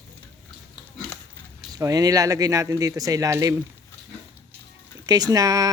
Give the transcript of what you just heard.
So, yan ilalagay natin dito sa ilalim. In case na.